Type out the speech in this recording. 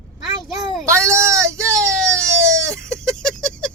ไปเลย ไปเลย เย้